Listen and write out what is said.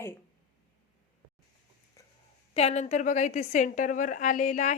आहे. त्यानंतर बघा, इथे सेंटरवर आलेला आहे.